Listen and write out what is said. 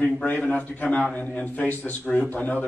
Being brave enough to come out and face this group. I know.